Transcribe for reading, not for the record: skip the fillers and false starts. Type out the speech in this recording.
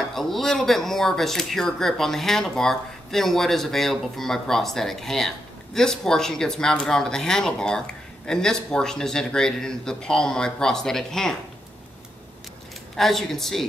A little bit more of a secure grip on the handlebar than what is available from my prosthetic hand. This portion gets mounted onto the handlebar, and this portion is integrated into the palm of my prosthetic hand. As you can see,